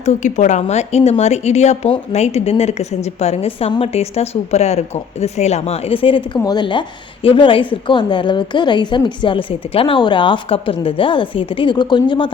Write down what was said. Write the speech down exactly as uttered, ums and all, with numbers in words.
தூக்கி போடாமல் இந்த மாதிரி இடியாப்பம் நைட்டு டின்னருக்கு செஞ்சு பாருங்கள், செம்ம டேஸ்ட்டாக சூப்பராக இருக்கும். இது செய்யலாமா? இது செய்கிறதுக்கு முதல்ல எவ்வளோ ரைஸ் இருக்கோ அந்த அளவுக்கு ரைஸை மிக்ஸி ஜாரில் சேர்த்துக்கலாம். நான் ஒரு ஆஃப் கப் இருந்தது, அதை சேர்த்துட்டு இது கூட கொஞ்சமாக.